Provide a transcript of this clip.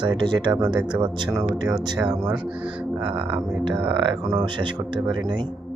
সাইডে যেটা আপনারা দেখতে পাচ্ছেন ওটি হচ্ছে আমার, আমি এটা এখনো শেষ করতে পারি নাই।